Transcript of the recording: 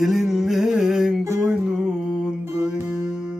Elinin koynundayım.